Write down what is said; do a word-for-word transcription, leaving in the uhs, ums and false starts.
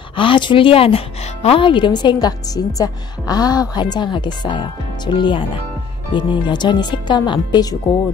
아, 줄리아나. 아, 이름 생각 진짜 아, 환장하겠어요. 줄리아나. 얘는 여전히 색감 안 빼주고.